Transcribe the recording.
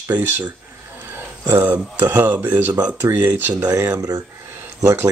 Spacer. The hub is about 3/8 in diameter. Luckily,